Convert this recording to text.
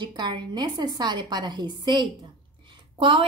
De carne necessária para a receita? Qual